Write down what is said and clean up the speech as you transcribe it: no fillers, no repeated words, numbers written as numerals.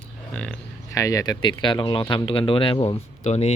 ใครอยากจะติดก็ลองทำดูกันดูนะครับผมตัวนี้